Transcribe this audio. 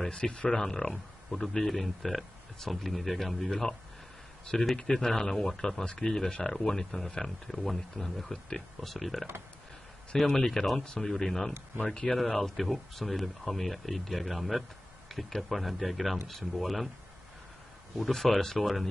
Är siffror det handlar om. Och då blir det inte ett sånt linjediagram vi vill ha. Så det är viktigt när det handlar om årtal att man skriver så här år 1950, år 1970 och så vidare. Sen gör man likadant som vi gjorde innan. Markerar alltihop som vi vill ha med i diagrammet. Klickar på den här diagramsymbolen. Och då föreslår den.